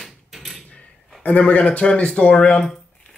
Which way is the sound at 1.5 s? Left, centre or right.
Left.